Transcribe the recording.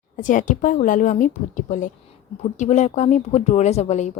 আজি ৰাতিপুৱাই ওলালোঁ আমি ভোট দিবলৈ। ভোট দিবলৈ আকৌ আমি বহুত দূৰলৈ যাব লাগিব।